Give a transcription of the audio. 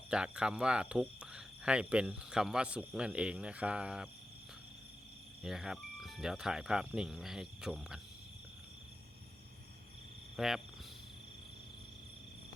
จากคำว่าทุกข์ให้เป็นคำว่าสุขนั่นเองนะครับ นี่นะครับ เดี๋ยวถ่ายภาพนิ่งมาให้ชมกัน แวบ